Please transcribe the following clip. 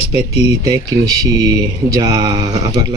Aspetti tecnici già ha parlato.